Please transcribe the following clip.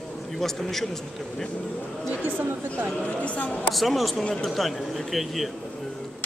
І вас там нічого не смутило, ні? Які саме питання? Які саме? Саме основне питання, яке є.